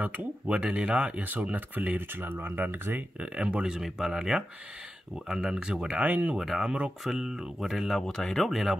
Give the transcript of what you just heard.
ወደ ሌላ የሰውነት ክፍል ሊሄዱ ይችላሉ። አንዳንድ ጊዜ embolism ይባላል። ያ አንዳንድ ጊዜ ወደ አይን፣ ወደ አእምሮ ክፍል፣ ወደ ሌላ ቦታ ሄደው ሌላ